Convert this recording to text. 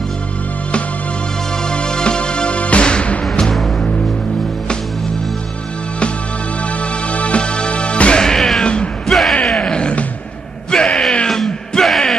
Bam! Bam! Bam! Bam!